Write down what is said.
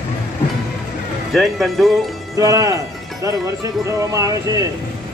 જૈન બંધુ દ્વારા દર વર્ષે ગોઠવવામાં આવે છે.